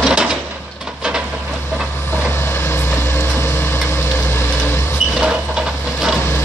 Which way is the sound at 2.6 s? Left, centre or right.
Left.